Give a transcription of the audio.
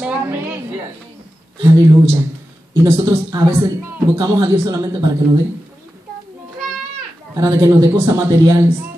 Aleluya. Y nosotros a veces buscamos a Dios solamente para que nos dé. Para que nos dé cosas materiales.